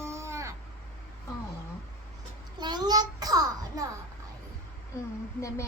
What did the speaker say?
ือก อ๋อ นางเงือกขอหน่อย อืมเดี๋ยวแม่